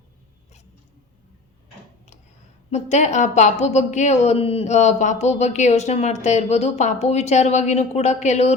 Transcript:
ಮತ್ತು ಆ ಪಾಪು ಬಗ್ಗೆ ಯೋಚನೆ ಮಾಡ್ತಾ ಇರ್ಬೋದು. ಪಾಪು ವಿಚಾರವಾಗಿಯೂ ಕೂಡ ಕೆಲವರು.